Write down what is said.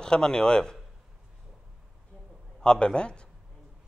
אתכם אני אוהב. אה, באמת?